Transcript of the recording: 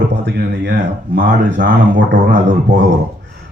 பார்த்துக்கணும் நீங்கள், மாடு சாணம் போட்ட உடனே அது ஒரு புகை வரும்.